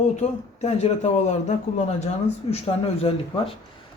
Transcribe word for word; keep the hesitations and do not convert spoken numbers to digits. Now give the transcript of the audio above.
Auto tencere tavalarda kullanacağınız üç tane özellik var.